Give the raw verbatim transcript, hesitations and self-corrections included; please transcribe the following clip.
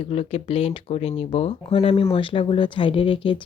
এগুলোকে ব্লেন্ড করে নিব। এখন আমি মশলাগুলো সাইডে রেখেছি।